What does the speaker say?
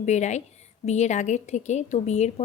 বেড়াই বিয়ের আগের থেকে। তো বিয়ের পর।